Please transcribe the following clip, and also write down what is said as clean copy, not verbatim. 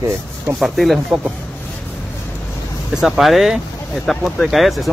Que compartirles un poco. Esa pared está a punto de caerse.